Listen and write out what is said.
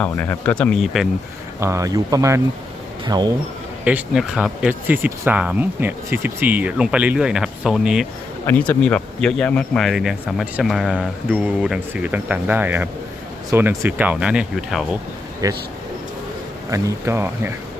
นะครับ ก็จะมีเป็น อยู่ประมาณแถว H นะครับ H 43เนี่ย44 ลงไปเรื่อยๆนะครับโซนนี้อันนี้จะมีแบบเยอะแยะมากมายเลยเนี่ยสามารถที่จะมาดูหนังสือต่างๆได้นะครับ โซนหนังสือเก่านะเนี่ยอยู่แถว H อันนี้ก็เนี่ย